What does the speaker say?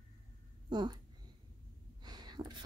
Well,